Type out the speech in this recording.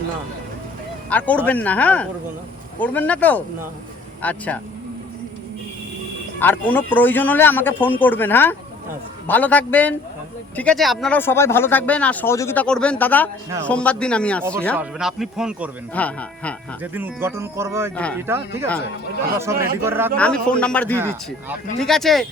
না। আর করবেন না? হ্যাঁ, করবো না। করবেন না তো? না। আচ্ছা, আর কোনো প্রয়োজন হলে আমাকে ফোন করবেন। হ্যাঁ, আচ্ছা। ভালো থাকবেন, ঠিক আছে? আপনারাও সবাই ভালো থাকবেন আর সহযোগিতা করবেন দাদা। সোমবার দিন আমি আসছি। হ্যাঁ। অবশ্যই আসবেন, আপনি ফোন করবেন। হ্যাঁ হ্যাঁ হ্যাঁ হ্যাঁ যেদিন উদ্ঘাটন করবো এটা, ঠিক আছে, আমরা সব রেডি করে রাখবো। আমি ফোন নাম্বার দিয়ে দিচ্ছি, ঠিক আছে?